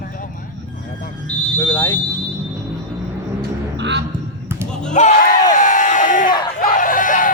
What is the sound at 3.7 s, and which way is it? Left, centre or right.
Music, right.